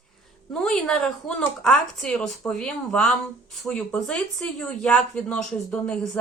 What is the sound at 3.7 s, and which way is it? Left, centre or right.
Speech, centre.